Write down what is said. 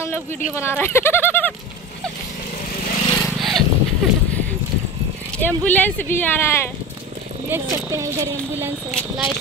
हम लोग वीडियो बना रहे हैं। एम्बुलेंस भी आ रहा है, देख सकते हैं उधर एम्बुलेंस है। लाइट।